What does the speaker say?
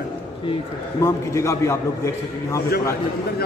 ठीक है। इमाम की जगह भी आप लोग देख सकते हैं यहाँ पे।